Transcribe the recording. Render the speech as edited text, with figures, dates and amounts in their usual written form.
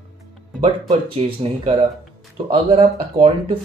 But purchase नहीं करा। तो अगर आप अकॉर्डिंग टू